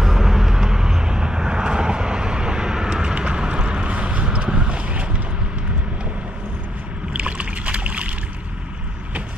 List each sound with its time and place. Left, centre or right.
0.0 s vehicle: centre; by 5.1 s right
7.2 s boat: right